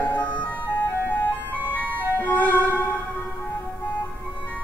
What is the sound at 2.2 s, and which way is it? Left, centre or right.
Music, left.